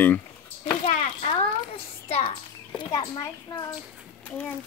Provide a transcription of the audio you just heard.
We got all the stuff. We got marshmallows and